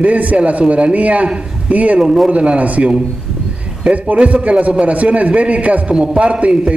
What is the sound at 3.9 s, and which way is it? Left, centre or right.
A man's voice, right.